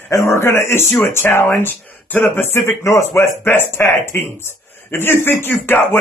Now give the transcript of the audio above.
And we're going to issue a challenge to the Pacific Northwest best tag teams. If you think you've got what